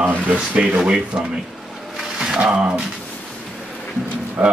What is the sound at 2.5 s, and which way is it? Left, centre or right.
Speech, right.